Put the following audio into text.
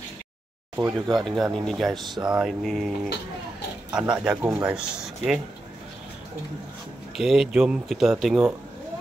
Juga dengan ini guys. Ini anak jagung guys. Okey, jom kita tengok.